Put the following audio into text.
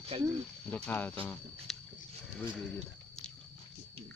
Такая вот она выглядит.